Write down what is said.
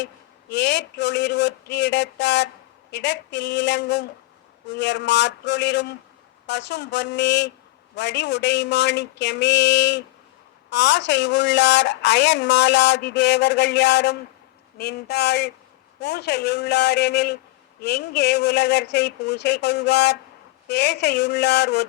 ஏற்றொளிர் ஒற்றி இடத்தார் இடத்தில் இலங்கும் உயர் மாற்றொளிரும் பசும் பொன்னே வடிவுடை மாணிக்கமே. ஆசை உள்ளார் அயன் மாலாதி தேவர்கள் யாரும் நின்றாள் பூசையுள்ளார் எனில் எங்கே உலகர்சை பூசை கொள்வார்? தேசையுள்ளார்.